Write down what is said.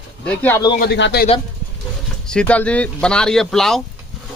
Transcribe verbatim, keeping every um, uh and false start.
देखिए आप लोगों को दिखाते हैं, इधर शीतल जी बना रही है पुलाव।